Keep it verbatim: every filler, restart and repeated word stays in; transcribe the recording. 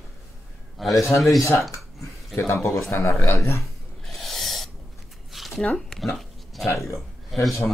Alexander Isak, que tampoco está en la Real ya. ¿No? No, se ha ido. Gelson.